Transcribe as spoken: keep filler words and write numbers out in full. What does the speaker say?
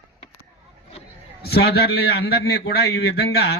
సోదరులు అందరినీ కూడా ఈ విధంగా.